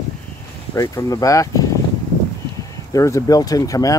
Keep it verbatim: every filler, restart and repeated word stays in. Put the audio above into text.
Right from the back. There is a built-in command.